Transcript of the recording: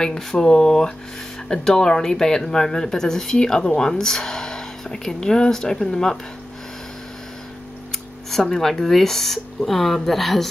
For $1 on eBay at the moment, but there's a few other ones. If I can just open them up. Something like this that has